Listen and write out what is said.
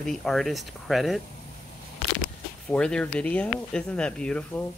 The artist credit for their video. Isn't that beautiful?